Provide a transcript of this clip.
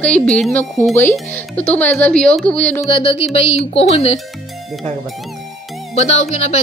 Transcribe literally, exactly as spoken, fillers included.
कहीं भीड़ में खो गई तो तुम ऐसा भी हो कि मुझे नु कह दो कि भाई यू कौन है। दिखा के बताओ। बताओ क्यों ना।